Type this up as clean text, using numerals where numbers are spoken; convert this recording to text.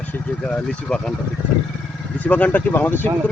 সেই যে লিচু বাগানটা দেখছেন, লিচু বাগানটা কি বাংলাদেশের ভিতরে?